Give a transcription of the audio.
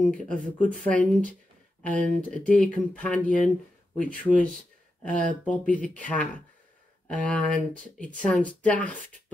Of a good friend and a dear companion, which was Bobby the cat. And it sounds daft,